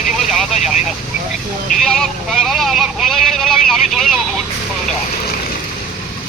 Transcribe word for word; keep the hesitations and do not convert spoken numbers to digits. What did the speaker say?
বলে জানাতে হয় জানি না। যদি আমার দাদা আমার ভুল হয়ে গেছে, তাহলে আমি নামিয়ে তুলে নেবো ফটোটা।